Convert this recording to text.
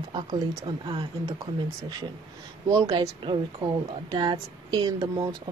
Accolades on her in the comment section. Well guys, I recall that in the month of